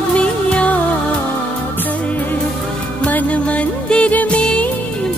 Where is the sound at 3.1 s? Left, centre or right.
Left.